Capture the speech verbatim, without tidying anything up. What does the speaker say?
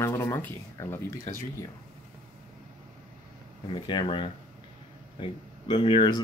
My little monkey. I love you because you're you. And the camera, like, the mirror's.